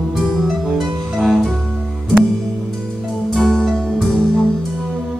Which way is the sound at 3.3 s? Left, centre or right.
Centre.